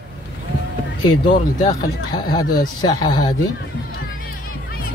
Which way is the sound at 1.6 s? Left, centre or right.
Centre.